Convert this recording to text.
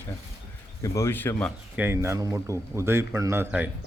કે ભવિષ્યમાં ક્યાંય નાનું મોટું ઉદય પણ ન થાય.